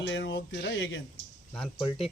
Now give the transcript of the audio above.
ಏನು ಹೋಗ್ತೀರಾ ಹೇಗೆ ಅಂತ? ನಾನು ಪಲ್ಟಿ.